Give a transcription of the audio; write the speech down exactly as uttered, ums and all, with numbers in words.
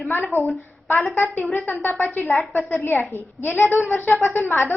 निर्माण होऊन पालकात तीव्र संतापाची लाट पसरली आहे. गेल्या दोन वर्षापासून माधव.